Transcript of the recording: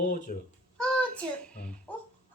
호주. 호주. 응.